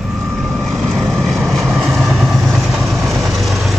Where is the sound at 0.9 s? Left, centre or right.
Right.